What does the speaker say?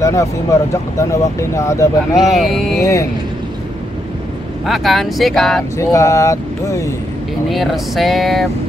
Lana fima razaqtana wa qina adzabannar. Amin. Makan sikat. Sikat. Ini resep.